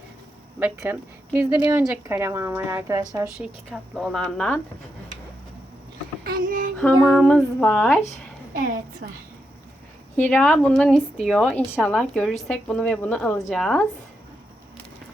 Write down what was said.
Bakın bizde bir önceki karavan var arkadaşlar. Şu iki katlı olandan. Anne. Hamamımız var. Evet var. Hira bundan istiyor. İnşallah görürsek bunu ve bunu alacağız.